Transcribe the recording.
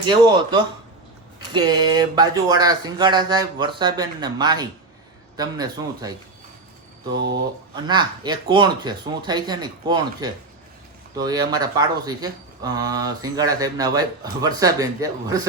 એવો હતો કે બાજુવાળા સિંગાડા સાહેબ, વર્ષાબેન ને માહી, તમને શું થાય? તો ના, એ કોણ છે, શું થાય છે ને કોણ છે? તો એ અમારા પાડોશી છે, સિંગાડા સાહેબના વાઈફ વર્ષાબેન છે. વર્ષા.